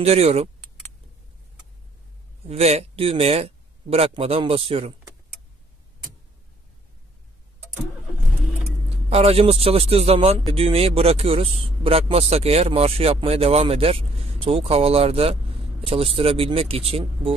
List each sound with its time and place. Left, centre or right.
0.0 s speech: right
2.4 s speech: right
9.1 s speech: right